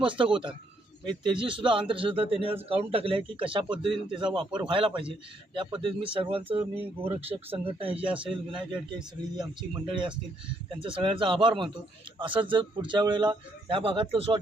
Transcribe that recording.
मस्तक होतात. म्हणजे त्याचीसुद्धा अंधश्रद्धा त्यांनी आज काढून टाकली आहे की कशा पद्धतीने त्याचा वापर व्हायला पाहिजे. या पद्धतीने मी सर्वांचं, मी गोरक्षक संघटना जी असेल, विनायक येडके, सगळी आमची मंडळी असतील, त्यांचा सगळ्यांचा आभार मानतो. असंच जर पुढच्या वेळेला या भागातलं सुद्धा.